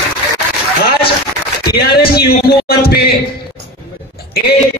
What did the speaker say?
आज टीआरएस की हुकूमत में एक।